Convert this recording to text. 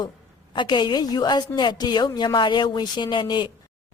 အကယ်၍ US နဲ့တရုတ်မြန်မာထဲဝင်ရှင်းတဲ့နေ့။